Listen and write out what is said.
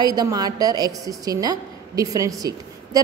The matter exists in a different state. The